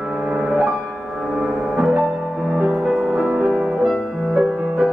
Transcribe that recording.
(no speech)